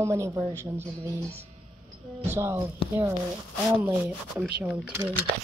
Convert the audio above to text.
Many versions of these. So here only I'm showing two.